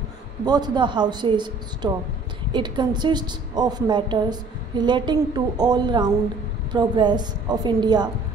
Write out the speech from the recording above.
both the houses stop. It consists of matters relating to all-round progress of India.